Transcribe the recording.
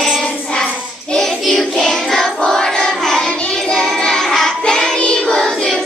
Man's hat. If you can't afford a penny, then a halfpenny will do.